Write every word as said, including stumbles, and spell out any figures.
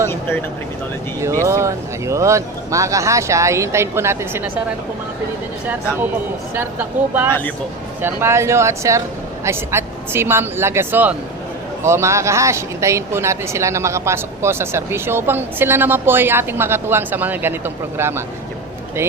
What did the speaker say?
Intern ng Criminology, B S U. Yun, ayun. Mga kahasya, hintayin po natin sina Sir. Ano po mga apelyido niyo, Sir? Dacuba po. Sir Dacuba. Malio po. Sir Malio at Sir ay, si- at si Ma'am Lagason. O mga kahash, hintayin po natin sila na makapasok po sa serbisyo upang sila naman po ay ating makatuwang sa mga ganitong programa. Thank you.